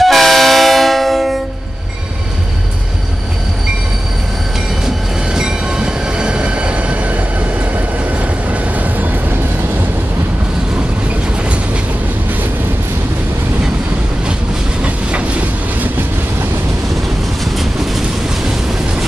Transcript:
(no speech)